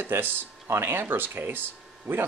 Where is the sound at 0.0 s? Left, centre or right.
Right.